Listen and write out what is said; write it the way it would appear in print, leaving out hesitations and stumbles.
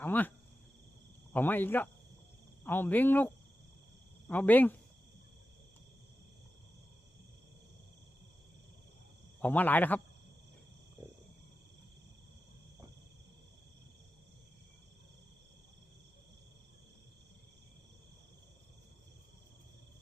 เอามา ออกมาอีกแล้ว เอาเบงลูก เอาเบง ออกมาหลายแล้วครับ